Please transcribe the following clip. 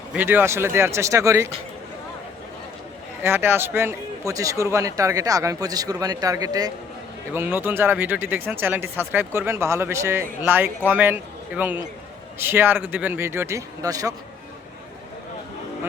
Video আসলে দেওয়ার চেষ্টা করি। এ হাটে আসবেন 25 কুরবানির টার্গেটে, আগামী 25 কুরবানির টার্গেটে। এবং নতুন যারা ভিডিওটি দেখছেন, চ্যানেলটি সাবস্ক্রাইব করবেন, ভালোবেসে লাইক, কমেন্ট এবং শেয়ার দিবেন ভিডিওটি। দর্শক।